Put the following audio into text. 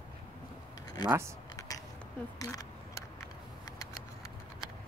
¿Más?